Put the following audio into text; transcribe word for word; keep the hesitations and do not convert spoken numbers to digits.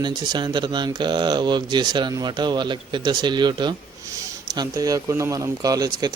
నుంచి సాయంత్రం దాకా వర్క్ చేస్తారనమాట. వాళ్ళకి పెద్ద సెల్యూట్. అంతేకాకుండా మనం కాలేజ్కి అయితే.